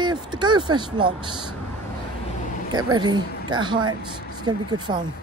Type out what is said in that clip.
With the GoFest vlogs. Get ready, get hyped, it's going to be good fun.